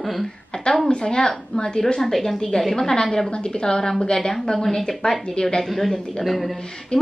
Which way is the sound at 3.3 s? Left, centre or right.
Left.